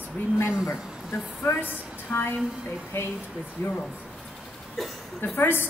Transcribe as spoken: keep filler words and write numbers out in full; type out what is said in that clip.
Remember the first time they paid with euros. The first